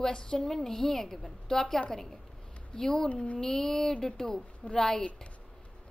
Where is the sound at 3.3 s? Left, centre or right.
Centre.